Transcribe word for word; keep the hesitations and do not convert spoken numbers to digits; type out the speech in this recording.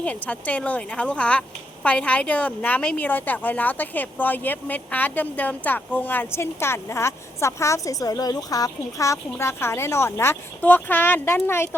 เห็นชัดเจนเลยนะคะ ลูกค้า ไฟท้ายเดิมนะไม่มีรอยแตกรอยร้าวตะเข็บรอยเย็บเม็ดอาร์ตเดิมๆจากโรงงานเช่นกันนะคะ สภาพสวยๆเลยลูกค้าคุ้มค่าคุ้มราคาแน่นอนนะ ตัวคานด้านใน